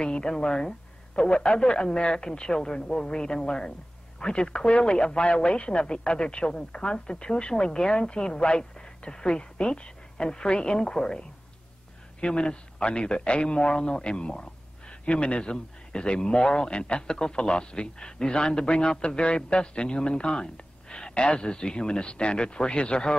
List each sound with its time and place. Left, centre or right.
0.0 s a man's voice: left